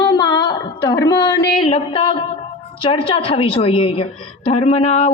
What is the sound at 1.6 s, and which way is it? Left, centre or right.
Speech, left.